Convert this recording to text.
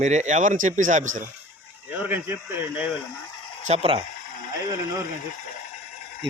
మీరు ఎవరిని చెప్పేసి ఆఫీసరు? ఎవరికైనా చెప్తారండి హైవేలో. చెప్పరా? హైవేలో ఎవరికైనా చెప్తారా?